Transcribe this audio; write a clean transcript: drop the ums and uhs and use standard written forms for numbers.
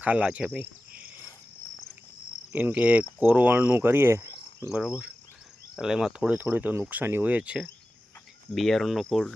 ખાલા છે ભાઈ. કેમ કે કોરવાણનું કરીએ, બરાબર, એટલે એમાં થોડી થોડી તો નુકસાની હોય જ છે. બિયારણનો ફોલ્ટ.